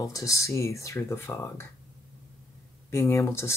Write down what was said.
To see through the fog, being able to